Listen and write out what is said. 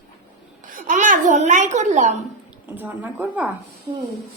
আমার ঝর্ণাই করলাম। ঝর্ণা করবা? হুম।